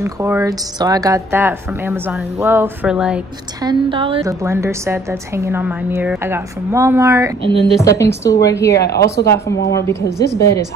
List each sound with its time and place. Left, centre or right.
0.0 s a woman's voice: centre
3.6 s a woman's voice: right
7.5 s a woman's voice: centre
8.2 s a woman's voice: centre
8.7 s speech: left
9.1 s a woman's voice: centre